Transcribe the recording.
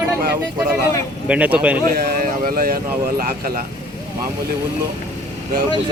ಅವು ಕೊಡಲ್ಲ. ಬೆಣ್ಣೆ ತುಪ್ಪ ಏನಿಲ್ಲ? ಮಾಮೂಲಿ ಅವೆಲ್ಲ ಏನು ಅವೆಲ್ಲ ಹಾಕಲ್ಲ. ಮಾಮೂಲಿ ಹುಲ್ಲು.